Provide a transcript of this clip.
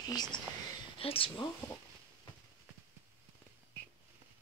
Jesus, that's small.